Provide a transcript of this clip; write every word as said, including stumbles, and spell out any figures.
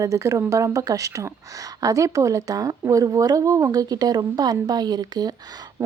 ரொம்ப ரொம்ப கஷ்டம். அதே போல தான் ஒரு உறவு உங்ககிட்ட ரொம்ப அன்பாக இருக்குது.